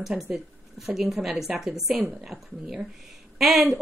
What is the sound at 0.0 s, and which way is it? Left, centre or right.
A woman's voice, centre.